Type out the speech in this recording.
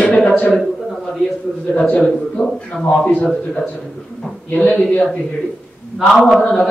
ಜೊತೆ ಟಚ್ ಅಲ್ಲಿ ಇದ್ಬಿಟ್ಟು, ನಮ್ಮ DSP ಜೊತೆ ಟಚ್ ಅಲ್ಲಿ ಇದ್ಬಿಟ್ಟು, ನಮ್ಮ ಆಫೀಸರ್ ಜೊತೆ ಟಚ್ ಅಲ್ಲಿ ಇದ್ಬಿಟ್ಟು ಎಲ್ಲೆಲ್ಲಿದೆ ಅಂತ ಹೇಳಿ ನಾವು ಅದನ್ನ.